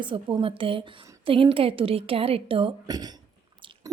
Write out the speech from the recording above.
ಸೊಪ್ಪು ಮತ್ತು ತೆಂಗಿನಕಾಯಿ ತುರಿ, ಕ್ಯಾರೆಟು.